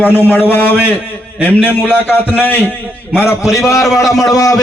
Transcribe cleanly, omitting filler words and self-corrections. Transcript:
મળવા આવે એમને મુલાકાત નહીં, મારા પરિવાર વાળા મળવા આવે.